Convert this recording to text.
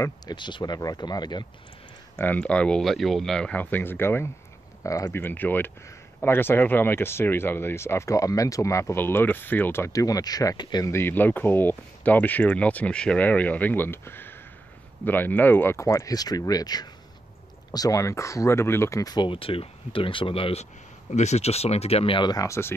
It's just whenever I come out again. And I will let you all know how things are going. I hope you've enjoyed. And like I say, hopefully I'll make a series out of these. I've got a mental map of a load of fields I do want to check in the local Derbyshire and Nottinghamshire area of England that I know are quite history rich. So I'm incredibly looking forward to doing some of those. This is just something to get me out of the house this evening.